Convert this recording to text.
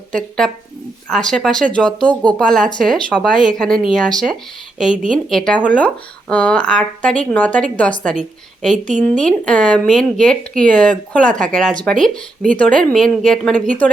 প্রত্যেকটা আশেপাশে যত গোপাল আছে সবাই এখানে নিয়ে আসে এই দিন। এটা হলো 8 তারিখ, 9 তারিখ, 10 তারিখ, এই 3 দিন মেন গেট খোলা থাকে রাজবাড়ির ভিতরের মেন গেট, মানে ভিতরে।